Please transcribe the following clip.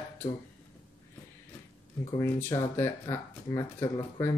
Incominciate a metterlo qua in